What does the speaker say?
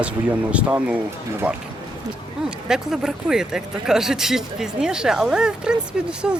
Воєнного стану не варто. Деколи бракує, як то кажуть, чуть пізніше, але в принципі до всього.